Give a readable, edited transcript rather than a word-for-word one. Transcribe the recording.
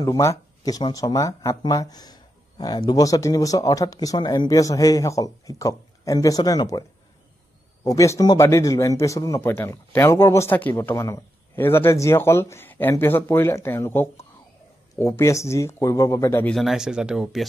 2 মাহ, কিছুমান 6 মাহ, 7 মাহ, 2 বছৰ, 3 বছৰ, অৰ্থাৎ কিছুমান NPS সেইসকল শিক্ষক NPSতে নপৰে। OPSটো মই বাদেই দিলোঁ, NPSতো নপৰে তেওঁলোক। তেওঁলোকৰ অৱস্থা কি বৰ্তমান সময়ত? সেই যাতে যিসকল NPSত পৰিলে তেওঁলোকক OPS যি কৰিবৰ বাবে দাবী জনাইছে, যাতে OPS।